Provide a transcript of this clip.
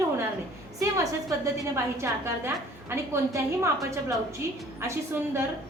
होणार नाही. सेम अशाच पद्धतीने बाहीचे आकार द्या आणि कोणत्याही मापाच्या ब्लाऊजची अशी सुंदर.